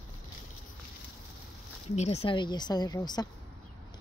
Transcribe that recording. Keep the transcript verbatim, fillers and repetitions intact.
Mira esa belleza de rosa.